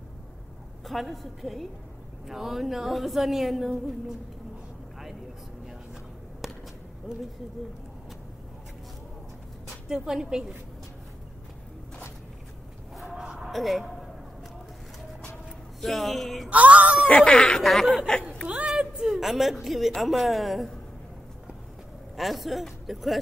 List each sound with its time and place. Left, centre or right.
0.8 s a woman's voice: centre
6.4 s a sound: centre
9.8 s a woman's voice: centre
12.9 s fowl: centre
13.2 s a sound: centre
13.5 s speech: centre
15.8 s a woman's voice: centre
16.4 s speech: right
17.1 s speech: left
17.6 s a woman's voice: centre
18.7 s a woman's voice: centre
22.1 s speech: centre